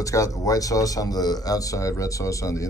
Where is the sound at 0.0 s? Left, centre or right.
Left.